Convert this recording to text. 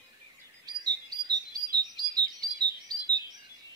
(no speech)